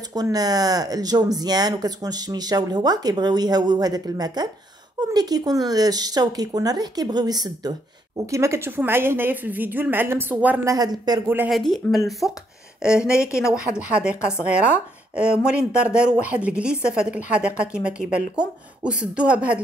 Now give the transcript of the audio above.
كتكون الجو مزيان وكتكون الشميشه والهواء كيبغيو يهويو هذاك المكان، وملي كيكون الشتا وكيكون الريح كيبغيو يسدوه. وكما كتشوفوا معايا هنايا في الفيديو المعلم صورنا هاد البيرغولا هادي من الفوق. هنايا كاينه واحد الحديقة صغيرة، موالين الدار داروا واحد الجليسه في هذيك الحديقة كما كيبان لكم وسدوها بهاد.